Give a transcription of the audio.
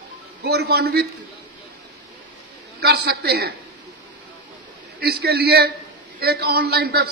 गौरवान्वित कर सकते हैं। इसके लिए एक ऑनलाइन।